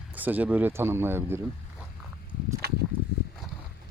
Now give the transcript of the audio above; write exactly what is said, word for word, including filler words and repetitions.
Kısaca böyle tanımlayabilirim.